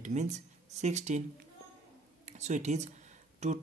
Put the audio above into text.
It means 16. So it is 2.